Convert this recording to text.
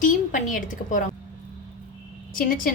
Steam பண்ணி எடுத்துக்க போகிறோம். சின்ன சின்ன.